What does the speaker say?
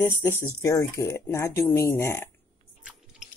This is very good. And I do mean that.